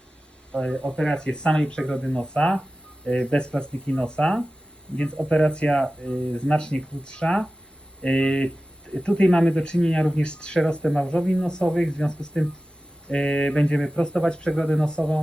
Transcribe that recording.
Operację samej przegrody nosa, bez plastyki nosa, więc operacja znacznie krótsza. Tutaj mamy do czynienia również z przerostem małżowin nosowych, w związku z tym będziemy prostować przegrodę nosową.